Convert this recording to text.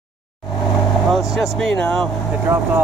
Well, it's just me now. I dropped off.